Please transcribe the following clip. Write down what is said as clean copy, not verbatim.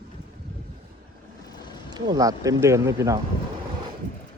โอ้ ลาดเต็มเดิ่นเลยพี่น้อง